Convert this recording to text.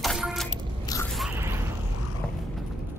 (no speech)